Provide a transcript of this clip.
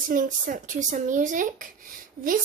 Listening to some music. This